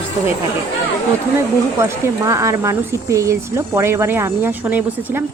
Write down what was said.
হয়ে থাকে। প্রথমে বহু কষ্টে মা আর মানু সিট পেয়ে গিয়েছিল, পরের বারে আমি আর সোনাই বসেছিলাম।